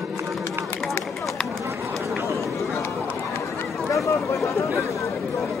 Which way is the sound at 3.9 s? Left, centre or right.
Left.